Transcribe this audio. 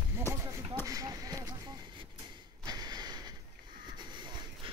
मोखो के तू दर बिदर करे सको।